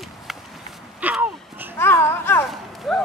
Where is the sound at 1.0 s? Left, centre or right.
Right.